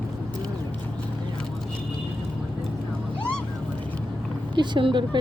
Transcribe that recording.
কি সুন্দর করে।